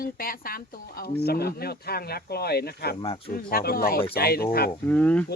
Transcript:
แปะสามตัวเอา สำหรับแนวทางลักลอยนะครับ ส่วนมากสูตรพ่อเพิ่นล็อกไว้สองตัว อืม